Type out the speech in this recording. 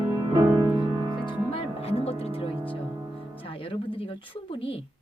그래서 정말 많은 것들이 들어있죠. 자, 여러분들이 이걸 충분히